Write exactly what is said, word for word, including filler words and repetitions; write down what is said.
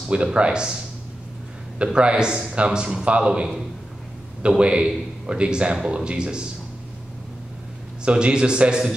With a price. The price comes from following the way or the example of Jesus. So Jesus says to